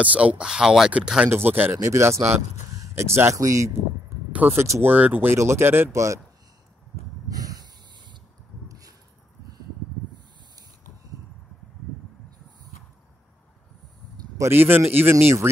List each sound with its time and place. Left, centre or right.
0.0 s speech: centre
1.3 s speech: right
1.8 s a man's voice: right
4.3 s a sound: right
4.6 s speech: right
4.8 s speech: right
5.3 s speech: right
7.2 s snort: right
8.6 s a sound: right
14.4 s speech: right